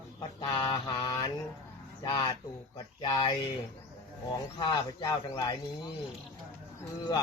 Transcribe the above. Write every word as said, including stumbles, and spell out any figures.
ภัตตาหารจาตุปัจจัยของข้าพเจ้าทั้งหลายนี้ เพื่อ